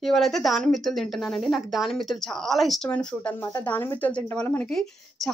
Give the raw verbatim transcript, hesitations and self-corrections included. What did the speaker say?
ఇవాళ అయితే దానిమ్మిత్తులు తింటున్నానండి. నాకు దానిమ్మిత్తులు చాలా ఇష్టమైన ఫ్రూట్ అనమాట. దానిమ్మిత్తులు తినడం వల్ల మనకి.